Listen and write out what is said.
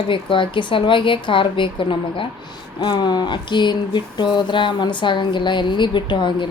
ಬೇಕು. ಆಕೆ ಸಲುವಾಗಿ ಕಾರ್ ಬೇಕು ನಮಗೆ. ಆಕಿನ ಬಿಟ್ಟು ಹೋದ್ರೆ ಮನಸ್ಸಾಗಂಗಿಲ್ಲ, ಎಲ್ಲಿ ಬಿಟ್ಟು ಹೋಗಂಗಿಲ್ಲ.